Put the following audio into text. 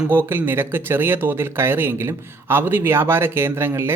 ബാങ്കോക്കിൽ നിരക്ക് ചെറിയ തോതിൽ കയറിയെങ്കിലും അവധി വ്യാപാര കേന്ദ്രങ്ങളിലെ